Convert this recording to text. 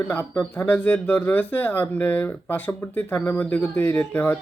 আপনার থানায় যে দর রয়েছে আপনি পার্শ্ববর্তী থানার মধ্যে কিন্তু এই রেটে হয়।